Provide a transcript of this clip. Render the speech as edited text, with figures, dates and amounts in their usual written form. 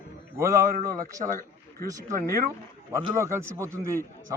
గోదావరిలో లక్షల క్యూసెక్ల నీరు వరదలో కలిసిపోతుంది.